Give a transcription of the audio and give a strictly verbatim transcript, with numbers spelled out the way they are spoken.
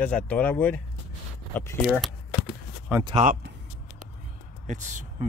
As I thought I would. Up here on top, it's